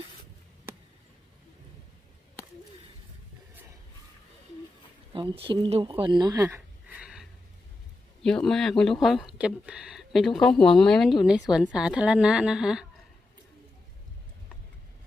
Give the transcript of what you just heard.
ลองชิมดูก่อนเนาะค่ะ เยอะมากไม่รู้เขาหวงไหมมันอยู่ในสวนสาธารณะนะคะ